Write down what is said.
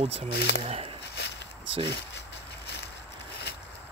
Some of these are. Let's see.